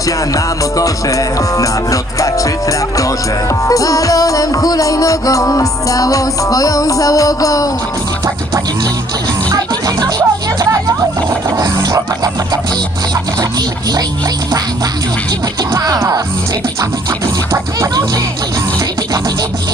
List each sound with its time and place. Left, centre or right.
0.3 s music: left
9.5 s music: right
11.5 s a sound: right
16.0 s speech: right
17.5 s speech: right